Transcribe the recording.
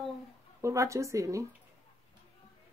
What about you, Sydney?